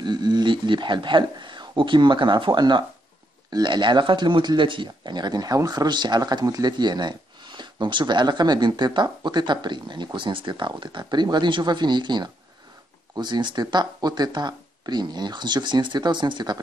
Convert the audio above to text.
اللي بحال بحال. وكما كنعرفوا ان العلاقات المثلثيه، يعني غادي نحاول نخرج شي علاقات مثلثيه هنايا. Donc شوف العلاقة ما بين thêta و thêta prime، يعني cosinus thêta و thêta prime، غادي نشوفها فين هي كاينه. Cosinus thêta و thêta prime، يعني خص نشوف sinus thêta و sinus thêta prime.